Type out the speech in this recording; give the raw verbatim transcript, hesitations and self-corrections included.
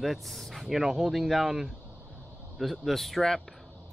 That's, you know, holding down the, the strap.